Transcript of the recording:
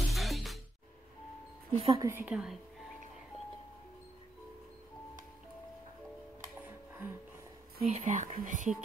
J'espère que c'est qu'un rêve. J'espère que c'est.